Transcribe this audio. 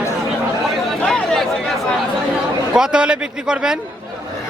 কত হলে বিক্রি করবেন?